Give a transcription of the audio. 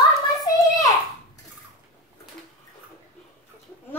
I see it.